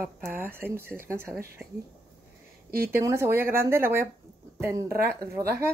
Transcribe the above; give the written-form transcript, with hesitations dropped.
Papas, ahí no se alcanza a ver ahí. Y tengo una cebolla grande, la voy a en rodajas.